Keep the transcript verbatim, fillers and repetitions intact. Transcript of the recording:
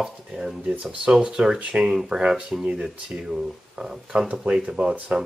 And did some soul searching. Perhaps you needed to uh, contemplate about something.